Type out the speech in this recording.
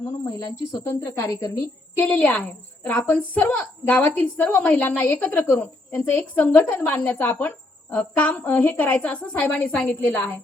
म्हणून महिलांची स्वतंत्र कार्यकारिणी केलेली आहे. तर आपण सर्व गावातील सर्व महिलांना एकत्र करून त्यांचं एक संघटन बांधण्याचं आपण काम हे करायचं असं साहेबांनी सांगितलेलं आहे.